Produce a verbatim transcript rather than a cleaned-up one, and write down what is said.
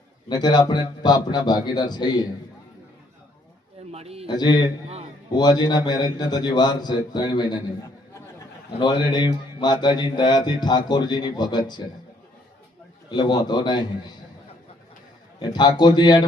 નકર આપણે પાપના ભાગીદાર થઈએ. હજી બુવાજીના મેરેજને તો હજી વાર છે ત્રણ મહિનાની, અને ઓલરેડી માતાજીની દયાથી ઠાકોરજીની ભગત છે, એટલે વાંધો નહીં. એ ઠાકોરજી.